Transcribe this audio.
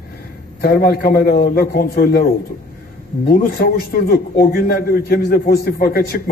Termal kameralarla kontroller oldu. Bunu savuşturduk. O günlerde ülkemizde pozitif vaka çıkmadı.